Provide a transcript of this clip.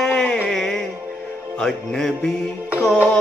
अजनबी।